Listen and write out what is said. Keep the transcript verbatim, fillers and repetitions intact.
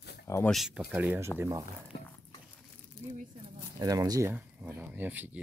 Alors moi je suis pas calé, hein, je démarre. Oui, oui, c'est un amandier. Un amandier, hein. Voilà, et un figuier.